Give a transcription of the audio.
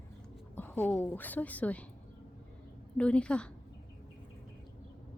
โอ้โห สวยๆ ดูนี่ค่ะ